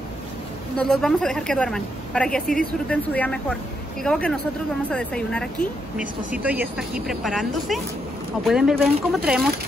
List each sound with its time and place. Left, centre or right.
0.7 s speech: centre